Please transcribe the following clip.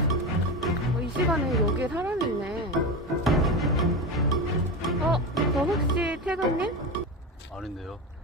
이 시간에 여기에 사람이 있네. 저 혹시 태근님? 아닌데요.